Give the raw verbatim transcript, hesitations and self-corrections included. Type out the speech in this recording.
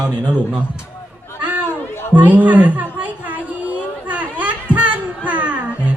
นี่เนาะลูกเนาะ อ้าวไพ่ขาค่ะไพ่ขายิ้มค่ะ action ค่ะ